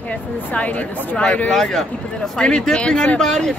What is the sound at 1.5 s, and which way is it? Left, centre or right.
Speech, centre.